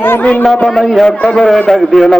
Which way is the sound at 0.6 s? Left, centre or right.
Centre.